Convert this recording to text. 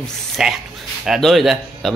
Certo. É doido, é? Tamo.